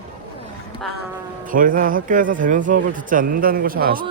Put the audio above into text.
더 이상 학교에서 대면 수업을 듣지 않는다는 것이 아쉽다.